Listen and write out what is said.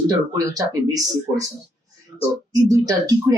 দুইটার উপরে হচ্ছে আপনি বিএসসি করেছেন। তো এই দুইটা কি করে?